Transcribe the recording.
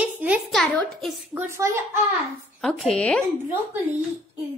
This carrot is good for your eyes. Okay. And broccoli is